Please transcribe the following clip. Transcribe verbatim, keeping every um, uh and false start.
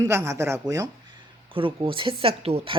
건강하더라고요. 그리고 새싹도.